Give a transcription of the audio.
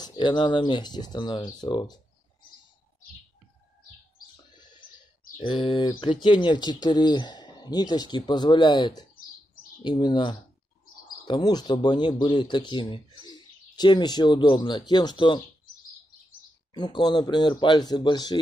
И она на месте становится. Вот. Плетение в 4 ниточки позволяет именно тому, чтобы они были такими. Чем еще удобно? Тем, что, ну, у кого, например, пальцы большие.